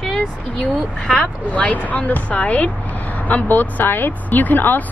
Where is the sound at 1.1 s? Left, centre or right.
Centre.